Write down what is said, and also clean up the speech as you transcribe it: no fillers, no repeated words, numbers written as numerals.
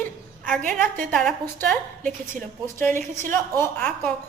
আগের রাতে তারা পোস্টার লিখেছিল। পোস্টারে লিখেছিল অ আ ক।